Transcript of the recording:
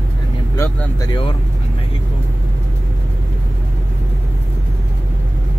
En mi empleo anterior en México.